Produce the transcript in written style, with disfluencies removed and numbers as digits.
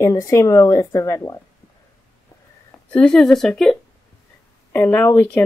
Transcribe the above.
in the same row as the red one. So this is the circuit, and now we can